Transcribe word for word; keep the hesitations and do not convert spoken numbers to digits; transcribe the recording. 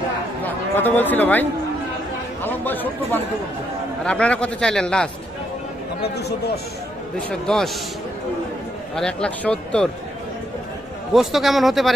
কত বলছিল ভাই? আলম ভাই সত্তর ভাঙতে বলছে। আর আপনারা কত চাইলেন লাস্ট? আমরা দুশো দশ। দুইশো দশ আর এক লাখ সত্তর। গোস্ত কেমন হতে পারে?